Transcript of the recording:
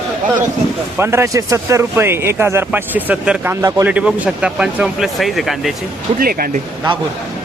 1570 रुपये, 1570. कांदा क्वालिटी बघू शकता, 55 प्लस साईज आहे कांद्याची. कुठले कांदे? नागपूर.